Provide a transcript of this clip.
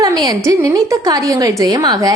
அன்று நினைத்த காரியங்கள் ஜெயமாக.